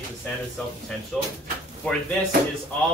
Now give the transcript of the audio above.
The standard cell potential for this is all.